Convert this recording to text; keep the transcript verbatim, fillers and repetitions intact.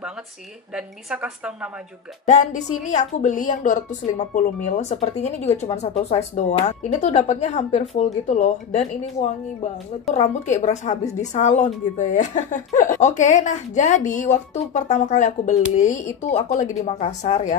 Banget sih, dan bisa custom nama juga. Dan di sini aku beli yang dua ratus lima puluh mililiter. Sepertinya ini juga cuma satu size doang. Ini tuh dapatnya hampir full gitu loh. Dan ini wangi banget. Rambut kayak berasa habis di salon gitu ya. Oke, nah jadi waktu pertama kali aku beli itu aku lagi di Makassar ya.